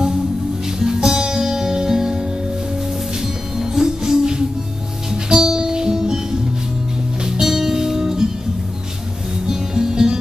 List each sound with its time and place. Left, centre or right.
0.7 s music: centre
3.5 s music: centre
7.2 s music: centre
9.5 s music: centre